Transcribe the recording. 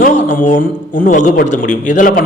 நம்ம இன்னும் வகுப்படுத்த முடியும். எதில் பண்ண?